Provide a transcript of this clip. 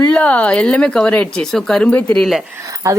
ஃபுல்லாக எல்லாமே கவர் ஆயிடுச்சு. ஸோ கரும்பே தெரியல. அது.